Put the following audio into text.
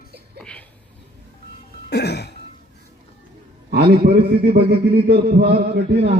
आणि परिस्थिती बघितली तर फार कठीण आहे.